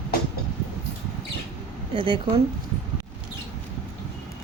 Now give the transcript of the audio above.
দেখুন।